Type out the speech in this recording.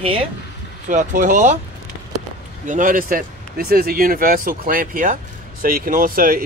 Here to our toy hauler, you'll notice that this is a universal clamp here, so you can also,